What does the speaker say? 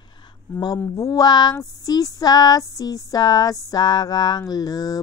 Membuang sisa-sisa sarang lebah.